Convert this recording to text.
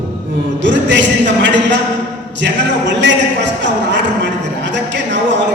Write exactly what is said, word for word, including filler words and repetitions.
ದುರುದ್ದೇಶದಿಂದ ಮಾಡಿಲ್ಲ, ಜನರ ಒಳ್ಳೆಯದಕ್ಕೋಸ್ಕರ ಅವರು ಆರ್ಡರ್ ಮಾಡಿದ್ದಾರೆ. ಅದಕ್ಕೆ ನಾವು.